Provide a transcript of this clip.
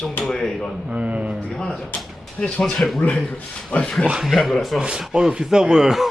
정도의 이런 되게 화나죠. 사실 저는 잘 몰라요, 이거. 와이프가 구매한 거라서. 이거 비싸 보여요.